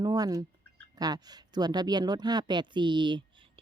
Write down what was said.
นวณค่ะ ส่วนทะเบียนรถ 584